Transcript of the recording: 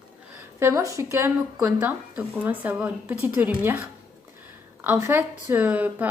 Enfin, moi, je suis quand même contente. On commence à avoir une petite lumière. En fait,